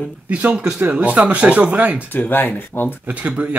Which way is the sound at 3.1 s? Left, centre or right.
Right.